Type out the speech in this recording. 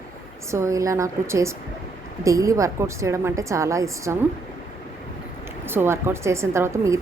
So ఇలా నాకు daily workouts చేయడం అంటే చాలా ఇష్టం. సో వర్కౌట్స్ చేసిన తర్వాత మీరు.